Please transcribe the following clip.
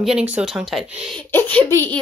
I'm getting so tongue-tied. It could be